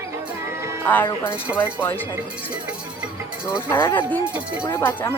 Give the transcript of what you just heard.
আর ওখানে সবাই পয়সা দিচ্ছে। তো সারাটা দিন সত্যি করে বাচ্চা।